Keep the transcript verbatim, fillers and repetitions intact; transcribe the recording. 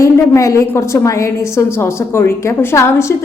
അതിന്റെ മേലെ കുറച്ച് മയണീസും സോസൊക്കെ ഒഴിക്കുക. പക്ഷെ ആവശ്യത്തിന്.